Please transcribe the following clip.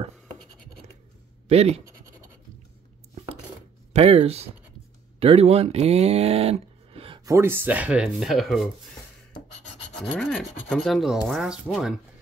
Betty. Pairs. Dirty one and 47. No. All right. Comes down to the last one.